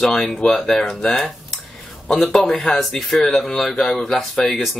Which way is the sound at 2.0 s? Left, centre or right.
Centre.